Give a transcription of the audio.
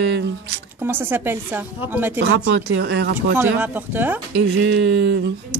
Comment ça s'appelle ça en mathématiques? Rapporteur, un Tu prends le rapporteur. Rapporteur. Et je.